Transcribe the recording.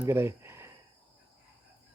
ก็ได้